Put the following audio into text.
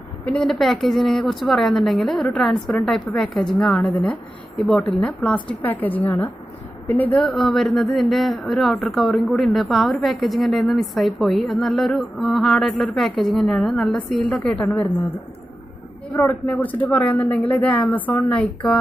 പിന്നെ ഇതിന്റെ പാക്കേജിനെ കുറിച്ച് പറയാന്നുണ്ടെങ്കിൽ ഒരു transparent type packaging ആണ് ഇതിന്. ഈ ബോട്ടിലിന് പ്ലാസ്റ്റിക് പാക്കേജിംഗ് ആണ്. പിന്നെ ഇത് വരുന്നത് ഇതിന്റെ ഒരു ഔട്ടർ കവറിങ് കൂടി ഉണ്ട്. അപ്പോൾ ആ ഒരു പാക്കേജിങ് എന്റെ കയ്യിൽ നിന്ന് മിസ്സായി പോയി. അത് നല്ലൊരു ഹാർഡായിട്ടുള്ളൊരു പാക്കേജിങ് തന്നെയാണ്, നല്ല സീൽഡൊക്കെ ആയിട്ടാണ് വരുന്നത്. ഈ പ്രോഡക്റ്റിനെ കുറിച്ചിട്ട് പറയാന്നുണ്ടെങ്കിൽ ഇത് ആമസോൺ, നൈക്ക,